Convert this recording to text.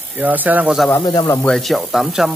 Thì xe đang có giá bán bên em là 10 triệu 800.